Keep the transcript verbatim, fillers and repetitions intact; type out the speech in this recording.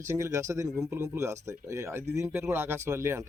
Single కాస్తాయి, దీని గుంపులు గుంపులు కాస్తాయి. అది దీని పేరు కూడా ఆకాశవల్లి అంటారు.